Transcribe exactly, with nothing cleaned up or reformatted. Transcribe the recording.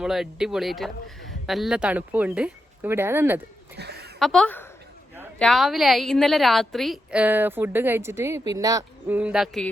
നമ്മൾ അടിപൊളിയായിട്ട് നല്ല തണുപ്പുണ്ട്. ഇവിടെയാണ് നിന്നത്. അപ്പോൾ രാവിലെ ആയി. ഇന്നലെ രാത്രി ഫുഡ് കഴിച്ചിട്ട് പിന്നെ ഉം, ഇതാക്കി.